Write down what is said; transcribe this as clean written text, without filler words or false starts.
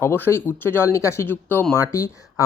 অবশ্যই উচ্চ জল নিকাশিযুক্ত মাটি।